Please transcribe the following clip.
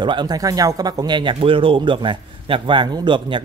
Loại âm thanh khác nhau, các bác có nghe nhạc bolero cũng được này, nhạc vàng cũng được, nhạc.